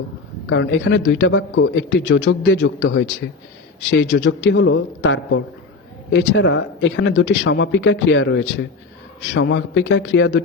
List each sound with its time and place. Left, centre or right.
0.5 s a man's voice: left